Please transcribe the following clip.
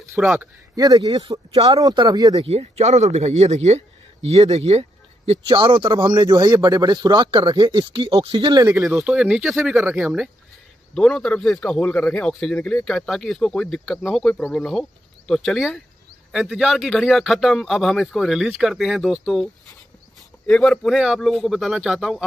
सुराख, ये देखिए, ये चारों तरफ, ये देखिए चारों तरफ दिखाइए, ये देखिए, ये देखिए, ये चारों तरफ हमने जो है ये बड़े बड़े सुराख कर रखे इसकी ऑक्सीजन लेने के लिए दोस्तों। ये नीचे से भी कर रखे हैं हमने, दोनों तरफ से इसका होल कर रखे हैं ऑक्सीजन के लिए, ताकि इसको कोई दिक्कत ना हो, कोई प्रॉब्लम ना हो। तो चलिए, इंतजार की घड़ियां खत्म, अब हम इसको रिलीज करते हैं दोस्तों। एक बार पुनः आप लोगों को बताना चाहता हूँ।